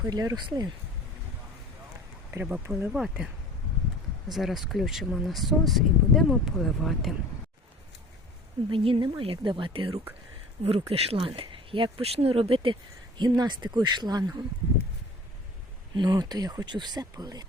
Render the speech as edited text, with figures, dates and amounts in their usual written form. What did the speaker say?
Для рослин. Треба поливати. Зараз включимо насос і будемо поливати. Мені немає як давати в руки шланг. Як почну робити гімнастику шлангом, ну, то я хочу все полити.